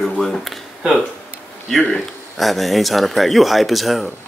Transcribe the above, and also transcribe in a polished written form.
Who? Yuri. I haven't any time to practice. You hype as hell.